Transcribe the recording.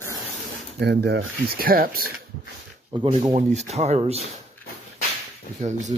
And these caps are going to go on these tires because